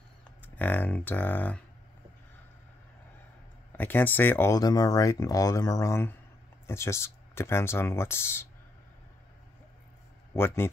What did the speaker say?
And I can't say all of them are right and all of them are wrong. It just depends on what needs.